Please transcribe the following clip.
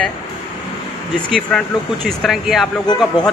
जिसकी front look कुछ इस तरह की है। आप लोगों का बहुत।